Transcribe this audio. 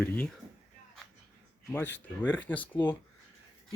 Бачите, верхнє скло.